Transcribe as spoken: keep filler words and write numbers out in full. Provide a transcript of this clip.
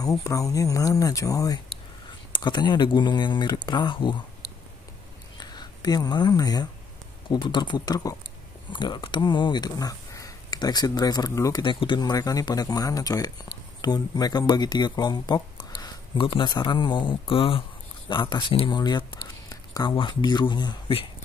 Perahunya yang mana coy? Katanya ada gunung yang mirip perahu, tapi yang mana ya? Ku putar-putar kok nggak ketemu gitu. Nah, kita exit driver dulu, kita ikutin mereka nih pada kemana coy. Tuh mereka bagi tiga kelompok. Gue penasaran mau ke atas ini, mau lihat kawah birunya. Wih.